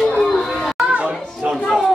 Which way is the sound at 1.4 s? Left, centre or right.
Centre.